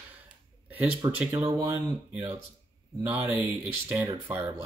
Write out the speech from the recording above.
His particular one, you know, it's not a standard Fireblast.